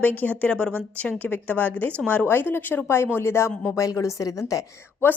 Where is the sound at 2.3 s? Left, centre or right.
Left.